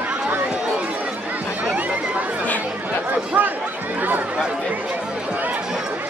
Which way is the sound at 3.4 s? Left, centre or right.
Right.